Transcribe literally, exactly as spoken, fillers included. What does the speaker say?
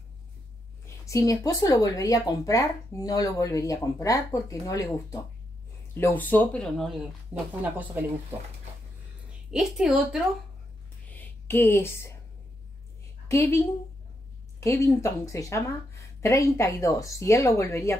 Si mi esposo lo volvería a comprar, no lo volvería a comprar porque no le gustó. Lo usó, pero no, le, no fue una cosa que le gustó. Este otro, que es Kevin, Kevington se llama, treinta y dos. Si él lo volvería a